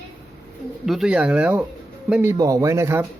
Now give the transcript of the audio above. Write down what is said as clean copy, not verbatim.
ดูตัวอย่างแล้วไม่มีบอกไว้นะครับ